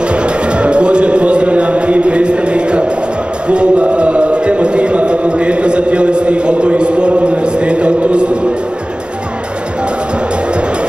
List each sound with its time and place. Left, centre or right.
0.1 s music: right